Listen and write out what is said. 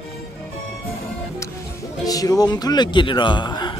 시루봉 둘레길이라.